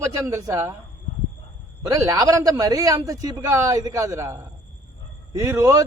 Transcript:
వచ్చింది తెలుసా? ఒరే లేబర్ అంతా మరీ అంత చీప్గా ఇది కాదురా. ఈ రోజు.